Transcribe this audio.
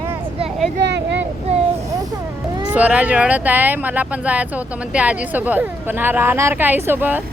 स्वराज रडत आहे, मला पण जायचं होतं म्हणते आजीसोबत, पण हा राहणार का आईसोबत?